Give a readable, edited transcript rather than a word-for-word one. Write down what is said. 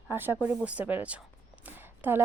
আশা করি বুঝতে পেরেছ। তাহলে।